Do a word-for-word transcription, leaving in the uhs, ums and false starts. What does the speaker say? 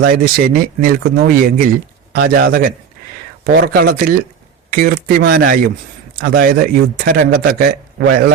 അതായത് ശനി നിൽക്കുന്നു എങ്കിൽ ആ ജാതകൻ പോർക്കളത്തിൽ കീർത്തിമാനായും, അതായത് യുദ്ധരംഗത്തൊക്കെ വളരെ.